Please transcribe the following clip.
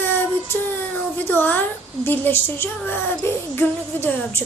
Bütün o videolar birleştireceğim ve bir günlük video yapacağım.